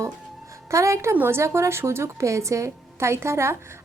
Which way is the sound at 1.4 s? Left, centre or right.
Right.